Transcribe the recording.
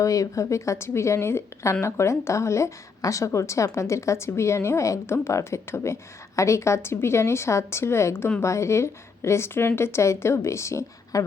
এভাবে কাচ্চি বিরিয়ানি রান্না করেন তাহলে আশা করছি আপনাদের কাচ্চি বিরিয়ানিও একদম পারফেক্ট হবে। আর এই কাচ্চি বিরিয়ানির স্বাদ ছিল একদম বাইরের রেস্টুরেন্টের চাইতেও বেশি। আর